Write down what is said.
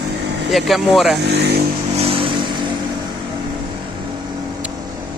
Яке море.